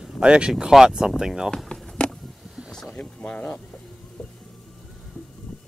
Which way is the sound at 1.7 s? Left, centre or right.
Left.